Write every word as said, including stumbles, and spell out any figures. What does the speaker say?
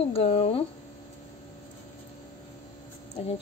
Fogão. A gente